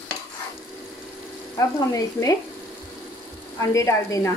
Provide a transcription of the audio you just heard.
अब हमें इसमें अंडे डाल देना।